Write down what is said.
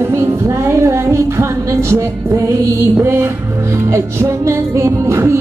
Me fly right on the jet, baby. Adrenaline.